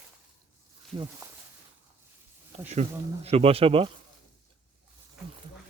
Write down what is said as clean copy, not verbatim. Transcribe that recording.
Yok. Şu başa bak.